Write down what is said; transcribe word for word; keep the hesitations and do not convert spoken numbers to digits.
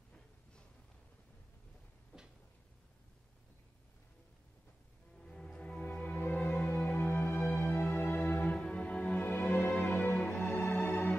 (no speech)